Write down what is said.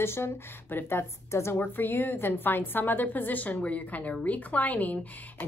But if that doesn't work for you, then find some other position where you're kind of reclining and